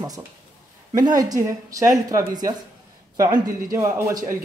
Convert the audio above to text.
Muscle. من هاي الجهة شايل ال trapezius، فعندي اللي جوا أول شيء.